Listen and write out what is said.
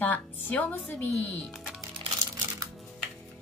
塩むすび。